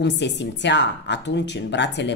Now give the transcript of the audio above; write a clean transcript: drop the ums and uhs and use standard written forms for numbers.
Cum se simțea atunci în brațele